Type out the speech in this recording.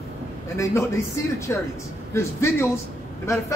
And they know, they see the chariots. There's videos. As a matter of fact,